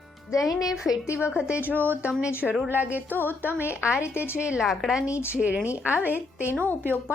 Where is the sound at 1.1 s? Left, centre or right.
Right.